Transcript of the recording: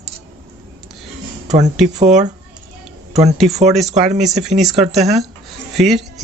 24 24 square में इसे finish करते हैं। फिर।